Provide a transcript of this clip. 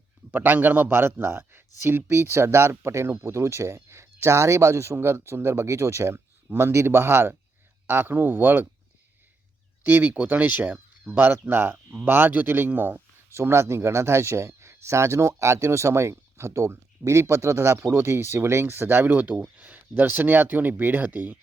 પટાંગણમાં ભારતના શિલ્પી સરદાર પટેલનું પૂતળું છે. ચારે બાજુ સુંદર સુંદર બગીચો છે. મંદિર બહાર આંખનું વળ તેવી કોતરણી છે. ભારતના 12 જ્યોતિર્લિંગમાં સોમનાથની ગણના થાય છે. સાંજનો આરતીનો સમય હતો. બીલીપત્ર તથા ફૂલોથી શિવલિંગ સજાવેલું હતું. દર્શનાર્થીઓની ભીડ હતી.